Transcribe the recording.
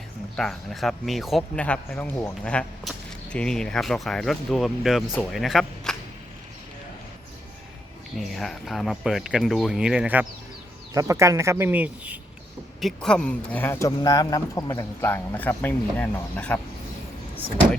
ต่างๆนะครับ มีครบนะครับไม่ต้องห่วงนะฮะ ที่นี่นะครับเราขายรถเดิมสวยนะครับ นี่ฮะพามาเปิดกันดูอย่างนี้เลยนะครับ รับประกันนะครับไม่มี พลิกคว่ำนะฮะจมน้ำน้ำท่วมอะไรต่างๆนะครับ ไม่มีแน่นอนนะครับ สวย